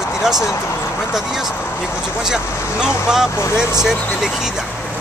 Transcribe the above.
Retirarse dentro de los 90 días y en consecuencia no va a poder ser elegida.